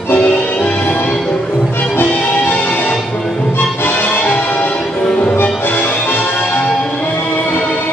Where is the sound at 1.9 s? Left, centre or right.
Left.